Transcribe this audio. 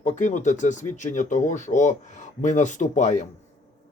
Покинуте, це свідчення того, що ми наступаємо.